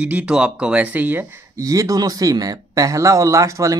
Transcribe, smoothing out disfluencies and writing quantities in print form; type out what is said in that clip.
तो आपका वैसे ही है, ये दोनों सेम है, पहला और लास्ट वाले।